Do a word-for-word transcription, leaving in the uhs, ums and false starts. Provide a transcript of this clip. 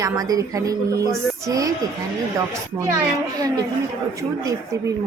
আমাদের এখানে নিয়ে এসছে, এখানে দক্ষ মন্দির। এখানে প্রচুর দেবদেবীর।